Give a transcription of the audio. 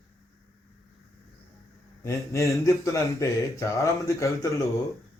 నేను ఎందుకు చెప్తున్నానంటే చాలామంది కవితల్లో.